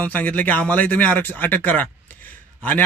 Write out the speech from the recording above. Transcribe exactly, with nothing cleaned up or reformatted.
सांगितलं की आम्हालाही तुम्ही आरक्षण अटक करा आणि.